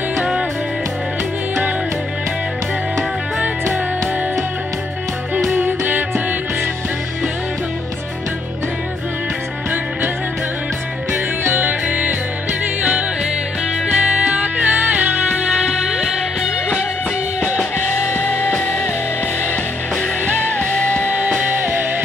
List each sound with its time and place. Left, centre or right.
5.6 s music: right
11.4 s music: right
11.9 s music: right
13.8 s music: right
14.7 s music: right
15.6 s music: centre
18.1 s music: left
20.7 s music: left
21.1 s music: right
21.5 s music: right